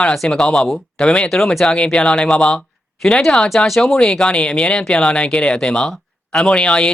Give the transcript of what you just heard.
တာစိတ်မကောင်းပါဘူး။ဒါပေမဲ့သူတို့မကြာခင်ပြန်လာနိုင်မှာပါ။ United ဟာကျရှုံးမှုတွေကနေအမြဲတမ်းပြန်လာနိုင်ခဲ့တဲ့အသင်းပါ။အမိုရင်ဟာရေး